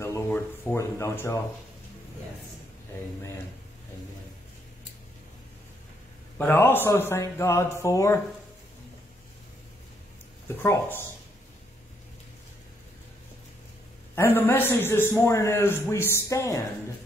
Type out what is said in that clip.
The Lord for them, don't y'all? Yes. Amen. Amen. But I also thank God for the cross. And the message this morning is we stand.